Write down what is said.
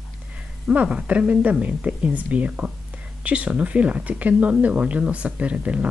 Ma va tremendamente in sbieco. Ci sono filati che non ne vogliono sapere del